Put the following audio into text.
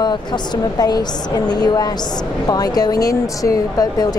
Customer base in the US by going into boatbuilding.